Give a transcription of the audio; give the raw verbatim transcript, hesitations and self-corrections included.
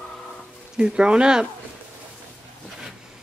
He's grown up.